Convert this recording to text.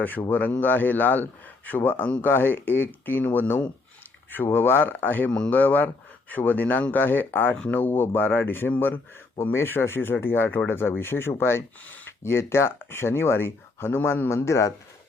शुभ रंग आहे लाल, शुभ अंक आहे 1, 3 व 9, शुभवार आहे मंगळवार, शुभ दिनांक आहे 8, 9 व 12 डिसेंबर. व मेष राशीसाठी ह्या आठवड्याचा विशेष उपाय, येत्या शनिवारी हनुमान मंदिरात.